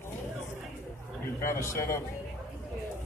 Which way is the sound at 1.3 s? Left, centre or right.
Left.